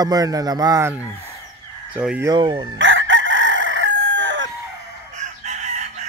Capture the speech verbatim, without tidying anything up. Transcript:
Summer na naman. So yun.